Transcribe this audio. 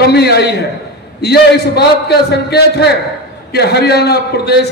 कमी आई है। ये इस बात का संकेत है कि हरियाणा प्रदेश।